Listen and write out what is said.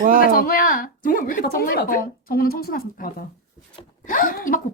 근데 정우야. 정말 왜 이렇게 다 청순하지? 정우 예뻐. 정우는 청순한 성격. 맞아. 이마코.